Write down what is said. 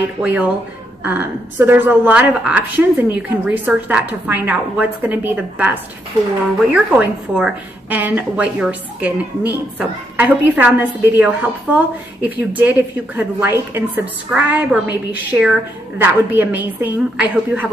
Oil. So there's a lot of options, and you can research that to find out what's going to be the best for what you're going for and what your skin needs. So I hope you found this video helpful. If you did, if you could like and subscribe or maybe share, that would be amazing. I hope you have